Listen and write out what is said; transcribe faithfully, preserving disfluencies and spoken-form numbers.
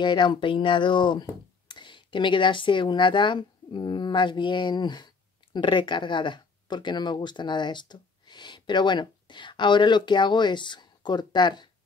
Era un peinado que me quedase un hada más bien recargada, porque no me gusta nada esto. Pero bueno, ahora lo que hago es cortar.